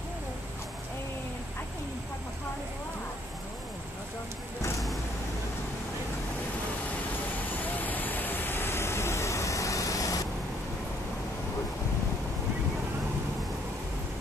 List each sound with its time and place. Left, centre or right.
4.6 s vehicle: left
7.6 s vehicle: left